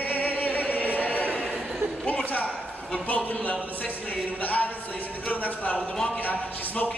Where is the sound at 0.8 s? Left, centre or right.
Left.